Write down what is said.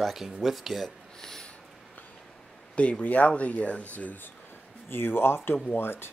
Tracking with Git. The reality is you often want